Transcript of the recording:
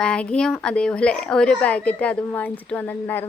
മാഗിയും അതേപോലെ ഒരു പാക്കറ്റ് അതും വാങ്ങിച്ചിട്ട് വന്നിട്ടുണ്ടായിരുന്നു.